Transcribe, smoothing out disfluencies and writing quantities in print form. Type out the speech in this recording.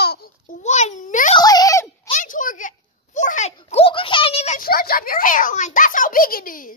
1 million inch forehead. Google can't even search up your hairline. That's how big it is.